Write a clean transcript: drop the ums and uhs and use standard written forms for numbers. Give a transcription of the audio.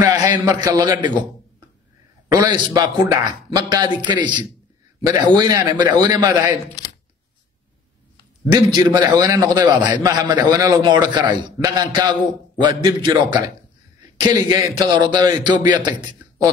Ahayn marka laga dhigo culays baa ku dhaca, ma qaadi karaysid. Madaxweynehana madaxweyne maad ahayn, dibjir madaxweyne noqday baad ahayd, maaha madaxweyne laguma odhan karayo. Dhaqankaagu waa dibjir oo kale. Keligee intaad orodaba Etoobiya tagtay oo.